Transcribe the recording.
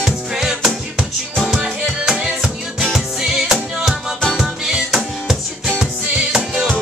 Instagram, put you on my hit list. Who you think this is? You know I'm about my business. What you think this is? You know.